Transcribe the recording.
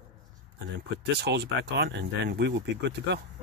And then put this hose back on, and then we will be good to go.